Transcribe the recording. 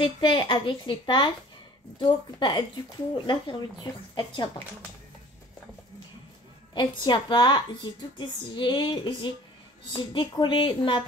Épais avec les pages, donc bah, du coup la fermeture elle tient pas. Elle tient pas, j'ai tout essayé, j'ai décollé ma